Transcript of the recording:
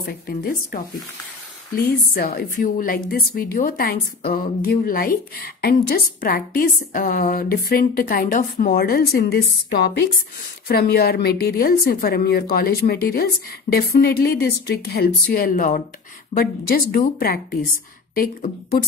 Perfect in this topic. Please, if you like this video, thanks, give like and just practice different kind of models in these topics from your materials, from your college materials. Definitely this trick helps you a lot, but just do practice. Put